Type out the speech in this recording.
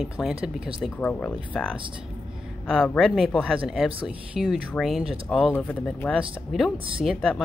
Planted because they grow really fast. Red maple has an absolutely huge range. It's all over the Midwest. We don't see it that much.